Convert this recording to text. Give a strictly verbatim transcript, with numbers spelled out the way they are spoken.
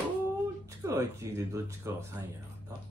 どっちかがいちいでどっちかがさんいじゃなかった？